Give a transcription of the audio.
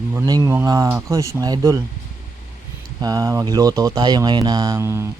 Good morning mga koys, mga idol. Magluto tayo ngayon ng